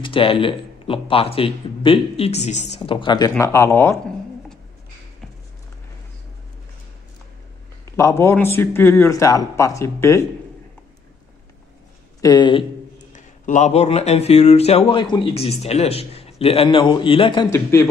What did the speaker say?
تاع la partie B existe. Donc غندير هنا alors la borne supérieure تاع ال partie B et la borne inférieure تا هو غيكون existe. علاش؟ لأنه الا كانت B.